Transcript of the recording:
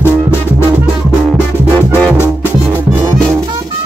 (no speech)